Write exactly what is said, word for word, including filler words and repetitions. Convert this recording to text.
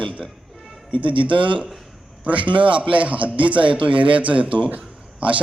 तर इथं जिथं प्रश्न आपल्या हद्दीचा येतो, एरियाचा येतो, अशा.